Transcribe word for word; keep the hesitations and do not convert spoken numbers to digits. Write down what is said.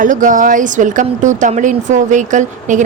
Hello guys, welcome to Tamil Info Vehicle. இன்றைக்கி.